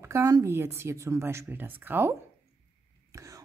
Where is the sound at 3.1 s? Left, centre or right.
Right.